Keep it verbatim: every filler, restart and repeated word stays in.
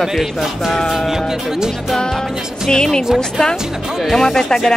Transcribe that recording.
La fiesta está... ¿Te gusta? Sí, me gusta. É uma festa grande.